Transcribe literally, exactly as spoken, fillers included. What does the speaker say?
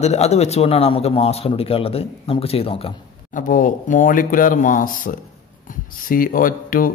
അത് അത് വെച്ചുകൊണ്ടാണ് നമുക്ക് മാസ് കണ്ടുപിടിക്കാനുള്ളത്. നമുക്ക് ചെയ്ത് നോക്കാം. അപ്പോൾ molecular mass C O two.